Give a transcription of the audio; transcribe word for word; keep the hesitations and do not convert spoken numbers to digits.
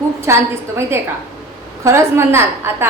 खूप छान दिसतो माहिती आहे का, खरंच म्हणणार आता.